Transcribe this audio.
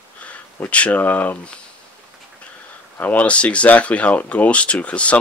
which I want to see exactly how it goes to, because